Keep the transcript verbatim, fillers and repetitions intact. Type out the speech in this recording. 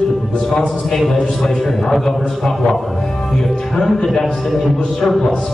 With the Wisconsin State Legislature and our Governor Scott Walker, we have turned the deficit into a surplus.